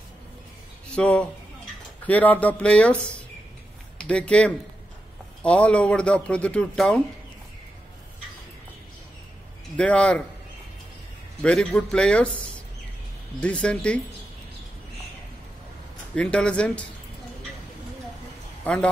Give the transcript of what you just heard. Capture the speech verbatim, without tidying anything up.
So here are the players. They came all over the Proddatur town. They are very good players, decent, intelligent and.